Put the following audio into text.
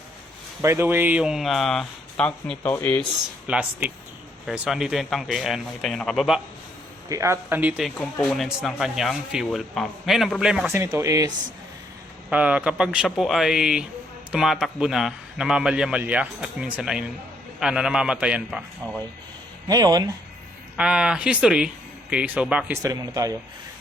By the way, yung tank nito is plastic. Okay, so andito yung tangke, and makita nyo nakababa. Okay, at andito yung components ng kanyang fuel pump. Ngayon, ang problema kasi nito is kapag siya po ay tumatakbo na, namamalya-malya at minsan ay namamatayan pa. Okay. Ngayon, history. Okay, so back history muna tayo.